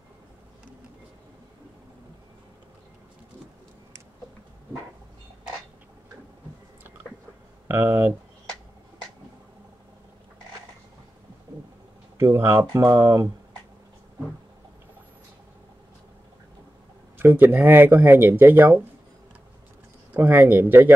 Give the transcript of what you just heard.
Trường hợp mà phương trình 2 có hai nghiệm trái dấu, có hai nghiệm trái dấu.